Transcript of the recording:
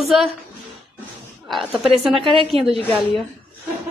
Ah, tá parecendo a carequinha do Digali, ó.